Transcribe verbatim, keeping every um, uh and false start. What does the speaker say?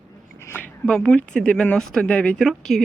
Бабульці дев'яносто дев'ять років.